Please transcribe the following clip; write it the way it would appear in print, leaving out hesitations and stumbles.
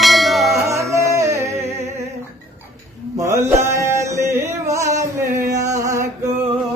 मौला अली वाले को।